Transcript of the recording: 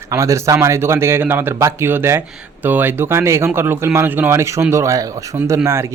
আমাদের সামান এই দোকান থেকে কিন্তু আমাদের বাকিও দেয়। তো এই দোকানে এখানকার লোকাল মানুষগুলো অনেক সুন্দর, সুন্দর না আর কি।